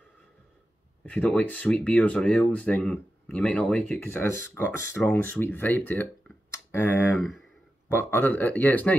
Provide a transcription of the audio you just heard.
If you don't like sweet beers or ales, then you might not like it because it has got a strong sweet vibe to it. But yeah, it's nice.